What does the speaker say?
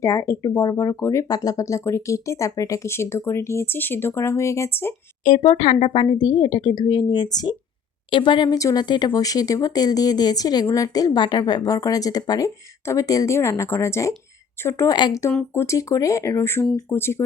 এটা একটু বড় বড় করে পাতলা পাতলা করে কেটে তারপর এটাকে সিদ্ধ করে নিয়েছি। সিদ্ধ করা হয়ে গেছে। এরপর ঠান্ডা পানি দিয়ে এটাকে ধুয়ে নিয়েছি। এবার আমি চুলাতে এটা বসিয়ে দেব। তেল দিয়ে দিয়েছি, রেগুলার তেল, বাটার ব্যবহার করা যেতে পারে, তবে তেল দিয়েও রান্না করা যায়। ছোট একদম কুচি করে রসুন কুচি করে।